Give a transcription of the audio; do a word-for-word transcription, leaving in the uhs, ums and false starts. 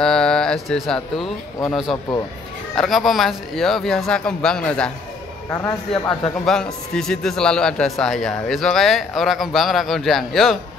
S D satu Wonosobo. Arep ngapa, Mas? Ya biasa kembang no, Cah. Karena setiap ada kembang di situ selalu ada saya. Wis pokoke ora kembang ora kondang. Yo.